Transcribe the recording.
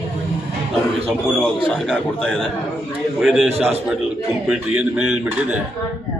ನಮಗೆ ಸಂಪೂರ್ಣವಾಗಿ ಸಹಕಾರ ಕೊಡ್ತಾ ಇದೆ. ವೈದೇಶ ಹಾಸ್ಪಿಟಲ್ ಕಂಪ್ಲೀಟ್ ಏನು ಮ್ಯಾನೇಜ್ಮೆಂಟ್ ಇದೆ.